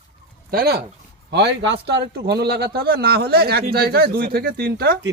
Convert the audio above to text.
তাই না? হয় গাছটা আর একটু ঘন লাগাতে হবে, না হলে এক জায়গায় 2 থেকে 3টা।